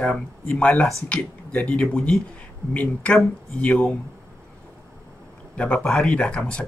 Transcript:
Imalah sikit. Jadi dia bunyi min kam yaum. Dah berapa hari dah kamu sakit?